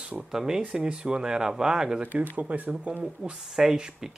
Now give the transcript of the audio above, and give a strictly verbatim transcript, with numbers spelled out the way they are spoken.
Também se iniciou na Era Vargas aquilo que ficou conhecido como o C E S P.